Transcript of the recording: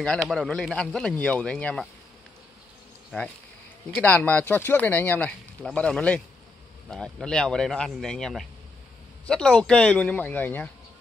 Cái là bắt đầu nó lên nó ăn rất là nhiều rồi anh em ạ. Đấy. Những cái đàn mà cho trước đây này anh em này là bắt đầu nó lên. Đấy, nó leo vào đây nó ăn này anh em này. Rất là ok luôn nha mọi người nhá.